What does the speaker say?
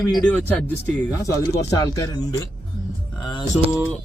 Video വെച്ച് adjust ചെയ്യുക. So അതിൽ കുറച്ച് ആൾക്കാരുണ്ട്. സോ.